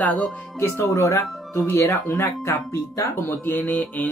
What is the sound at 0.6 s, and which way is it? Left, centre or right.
Speech, left.